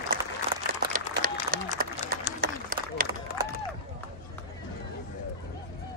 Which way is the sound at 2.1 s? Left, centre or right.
Right.